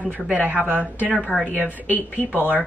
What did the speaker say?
Forbid I have a dinner party of 8 people or